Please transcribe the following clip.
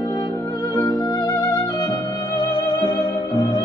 (no speech)